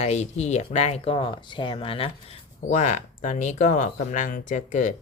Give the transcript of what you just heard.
ที่อยากได้ก็แชร์มานะเพราะว่าตอนนี้ก็กำลังจะเกิด